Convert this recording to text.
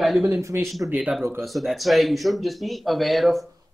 Valuable information to data brokers. So that's why you should just be aware of